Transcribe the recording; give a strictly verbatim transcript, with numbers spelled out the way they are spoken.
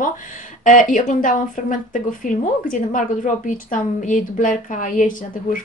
E, I oglądałam fragment tego filmu, gdzie Margot Robbie czy tam jej dublerka jeździ na tych.